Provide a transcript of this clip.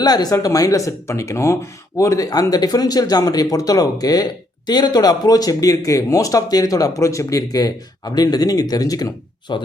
ரிசல்ட்டை மைண்டில் செட் பண்ணிக்கணும். அந்த டிஃபரன்ஷியல் ஜாமெட்ரியை பொறுத்தளவுக்கு தியரத்தோட அப்ரோச் எப்படி இருக்குது, மோஸ்ட் ஆஃப் தியரத்தோட அப்ரோச் எப்படி இருக்குது அப்படின்றது நீங்கள் தெரிஞ்சுக்கணும். ஸோ அது.